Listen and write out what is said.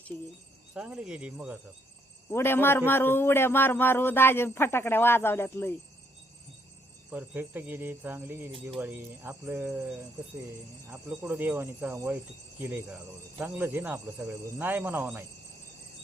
चांगली गेली मग आता. उड्या मार मारू, उड्या मार मारू, दाजी फटाकड्या वाजवल्यात लई. परफेक्ट गेली, चांगली गेली दिवाळी. आपलं कसं आहे, आपलं कुठं देवाने का वाईट केलंय का? चांगलंच आहे ना आपलं सगळ्या, नाही म्हणावं नाही.